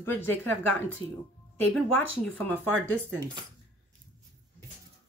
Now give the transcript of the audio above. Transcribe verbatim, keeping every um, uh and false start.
Bridge, they could have gotten to you. They've been watching you from a far distance.